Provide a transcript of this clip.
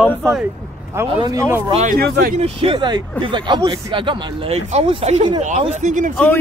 I don't need no ride. He was like, I'm Mexican. I got my legs. I was thinking of taking